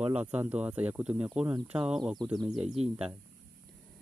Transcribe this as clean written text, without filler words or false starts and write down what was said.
Los txog ntua txawm yog kuv tus me qub hluas nraug uas kuv tus me yawm yij ntawd.